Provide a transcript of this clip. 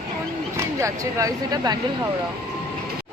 কোন ট্রেন যাচ্ছে গাইস? এটা ব্যান্ডেল হাওড়া।